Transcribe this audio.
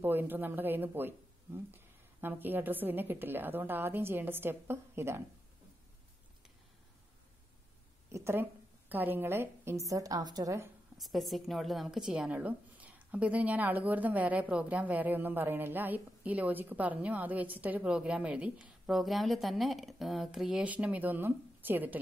Pointer നമ്മുടെ കയ്യിൽ നിന്ന് പോയി. നമുക്ക് ഈ അഡ്രസ്സ് പിന്നെ കിട്ടില്ല. അതുകൊണ്ട് ആദ്യം ചെയ്യേണ്ട സ്റ്റെപ്പ് ഇതാണ്. ഇത്രയും കാര്യങ്ങളെ insert after A specific നോഡിൽ നമുക്ക് ചെയ്യാനുള്ളൂ. അപ്പോൾ ഇതിന് ഞാൻ അൾഗോരിതം വേറെ പ്രോഗ്രാം വേറെ ഒന്നും പറയണില്ല. ഈ ലോജിക്ക് പറഞ്ഞു, അത് വെച്ചിട്ടൊരു പ്രോഗ്രാം എഴുതി. പ്രോഗ്രാമിൽ തന്നെ ക്രിയേഷനും ഇതൊന്നും ചെയ്തിട്ടില്ല.